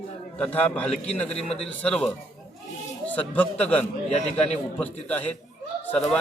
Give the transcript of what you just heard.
तथा भालकी नगरीमधील सर्व सद्भक्तगण या ठिकाणी उपस्थित आहेत. सर्व.